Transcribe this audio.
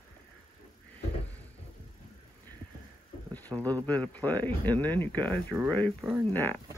Just a little bit of play, and then you guys are ready for a nap.